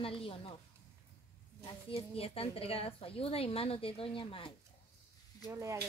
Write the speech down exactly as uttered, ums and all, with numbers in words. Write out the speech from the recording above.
Leonor. Así es que ya está entregada su ayuda en manos de doña May. Yo le